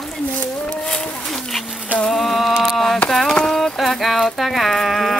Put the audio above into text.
ꞌTo chảu tắc au tắc a,